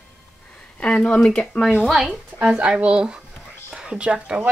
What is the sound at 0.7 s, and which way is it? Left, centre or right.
Speech, centre.